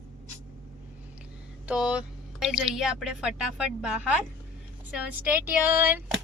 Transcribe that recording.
તો જઈએ આપણે ફટાફટ બહાર. So stay tune.